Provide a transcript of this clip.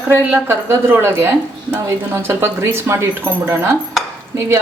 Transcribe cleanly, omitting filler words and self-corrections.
ಸಕ್ಕರೆ ಎಲ್ಲ ಕರ್ಗೋದ್ರೊಳಗೆ ನಾವು ಇದನ್ನ ಒಂದು ಸ್ವಲ್ಪ ಗ್ರೀಸ್ ಮಾಡಿ ಇಟ್ಕೊಂಡ್ಬಿಡೋಣ. ನೀವು.